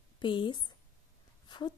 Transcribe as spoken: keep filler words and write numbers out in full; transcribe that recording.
Peace, food.